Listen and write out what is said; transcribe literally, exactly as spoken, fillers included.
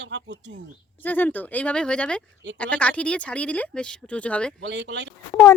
প্রচুর। বুঝেছেন তো, এইভাবে হয়ে যাবে। একটা কাঠি দিয়ে ছাড়িয়ে দিলে বেশ উঁচু উঁচু হবে। বলে এই কলাই।